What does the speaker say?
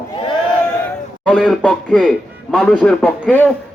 দলের পক্ষে, মানুষের পক্ষে।